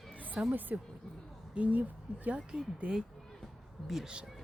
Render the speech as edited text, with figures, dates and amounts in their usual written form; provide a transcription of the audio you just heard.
Саме сьогодні. І ні в який день більше.